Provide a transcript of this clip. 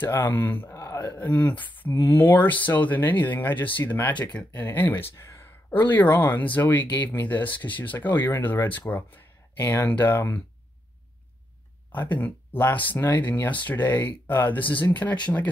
more so than anything, I just see the magic. And anyways, earlier on, Zoe gave me this because she was like, oh, you're into the red squirrel. And I've been last night and yesterday, this is in connection, like I